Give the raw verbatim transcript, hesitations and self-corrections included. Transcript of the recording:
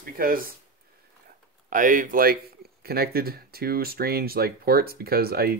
Because I've like connected two strange like ports because I